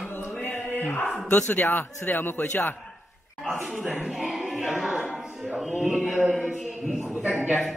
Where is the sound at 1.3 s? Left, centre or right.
Left.